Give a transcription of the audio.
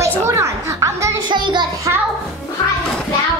Wait, hold on. I'm going to show you guys how high the